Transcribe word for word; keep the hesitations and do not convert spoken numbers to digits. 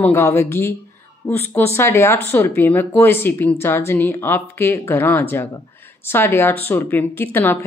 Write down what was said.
मंगावेगी उसको साढ़े आठ सौ रुपये में कोई शिपिंग चार्ज नहीं, आपके घर आ जाएगा। साढ़े आठ सौ रुपये में कितना।